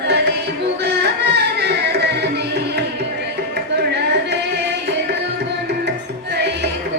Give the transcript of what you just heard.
முகவரதனை தொழவே எதுவும் கை.